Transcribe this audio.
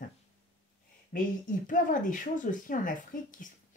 Mais il peut y avoir des choses aussi en Afrique qui...